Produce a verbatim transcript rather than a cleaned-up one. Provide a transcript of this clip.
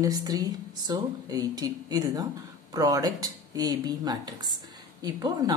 Minus three, so eighteen. இதுதான் product AB matrix. இப்போ.